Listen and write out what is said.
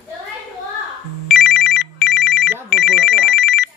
Giá vừa vừa các bạn.